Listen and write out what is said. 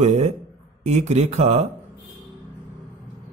एक रेखा।